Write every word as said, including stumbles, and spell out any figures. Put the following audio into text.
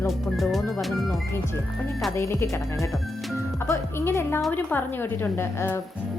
ഉപ്പുണ്ടോ എന്ന് പറഞ്ഞ് നോക്കുകയും ചെയ്യും. അപ്പോൾ ഞാൻ കഥയിലേക്ക് കിടക്കാം കേട്ടോ. അപ്പോൾ ഇങ്ങനെ എല്ലാവരും പറഞ്ഞു കേട്ടിട്ടുണ്ട്.